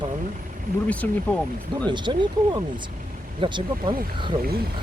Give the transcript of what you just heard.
Pan Burmistrzem Niepołomic. Burmistrzem Niepołomic. Dlaczego pan chroni